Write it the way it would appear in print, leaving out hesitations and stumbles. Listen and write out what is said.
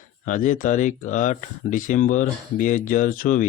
આજે તારીખ 8 ડિસેમ્બર 2024.